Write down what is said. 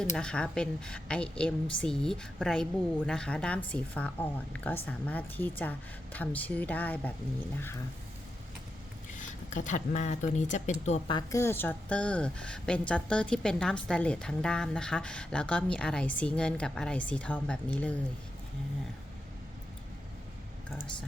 นะคะเป็น IM สี light blue นะคะ ด้ามสีฟ้าอ่อนก็สามารถที่จะทำชื่อได้แบบนี้นะคะ ก็ถัดมาตัวนี้จะเป็นตัว Parker Jotter เป็น jotter ที่เป็นด้ามสแตนเลสทั้งด้ามนะคะ แล้วก็มีอะไหล่สีเงินกับอะไหล่สีทองแบบนี้เลย ก็ส